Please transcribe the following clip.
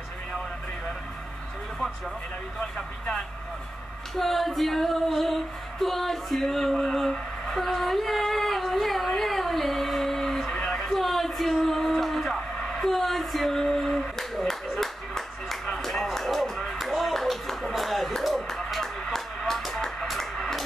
Se viene ahora en River. Se viene Ponzio, ¿no? El habitual capitán. Ponzio, Ponzio, ole, ole, ole, ole. Ponzio, Ponzio. Empezó a firmarse su transferencia. Aplaude todo el banco.